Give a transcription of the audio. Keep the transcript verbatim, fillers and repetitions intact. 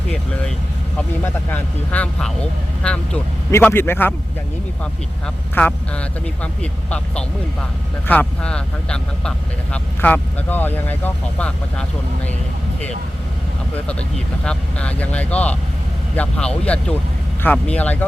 เขตเลยเขามีมาตรการคือห้ามเผาห้ามจุด มีความผิดไหมครับ อย่างนี้มีความผิดครับ ครับ อ่าจะมีความผิดปรับ สองหมื่น บาทนะครับ ถ้าทั้งจำทั้งปรับเลยนะครับ ครับ แล้วก็ยังไงก็ขอฝากประชาชนในเขตอำเภอสัตหีบนะครับอ่ายังไงก็อย่าเผาอย่าจุด ครับ มีอะไรก็